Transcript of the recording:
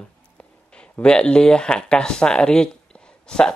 វលាហកសរាជស